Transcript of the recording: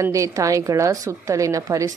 ತಂದೆ ತಾಯಿಗಳ ಸುತ್ತಲಿನ ಪರಿಸ್ಥಿತಿ.